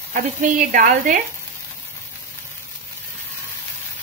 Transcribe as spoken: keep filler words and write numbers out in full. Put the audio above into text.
अब इसमें ये डाल दें।